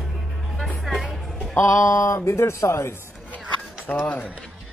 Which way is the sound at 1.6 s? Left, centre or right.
Left.